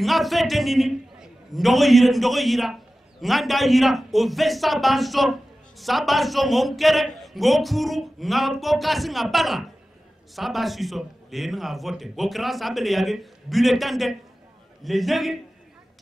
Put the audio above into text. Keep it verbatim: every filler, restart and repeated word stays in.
Nga fete nini ndogo yira ndogo yira nga nda yira o ve saba so saba so ngonkere ngofuru nga bokasi nga bala saba siso le nga vote go kra sabele yage bulletin de le legi.